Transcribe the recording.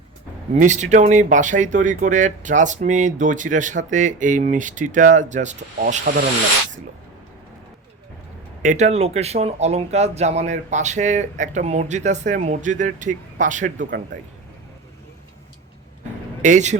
মিষ্টিটা উনি বাসায় তৈরি করে, ট্রাস্ট মি, দই চিড়ার সাথে এই মিষ্টিটা জাস্ট অসাধারণ লাগছিল। এটার লোকেশন অলংকার জামানের পাশে একটা মসজিদ আছে, মসজিদের ঠিক পাশের দোকানটাই। এই ছিল।